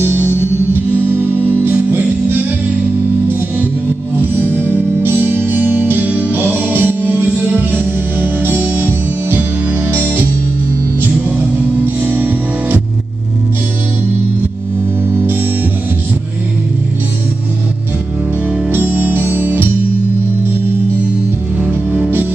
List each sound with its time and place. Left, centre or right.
0.0 s music: right
4.2 s music: right
15.0 s music: right
18.7 s music: right
21.5 s music: right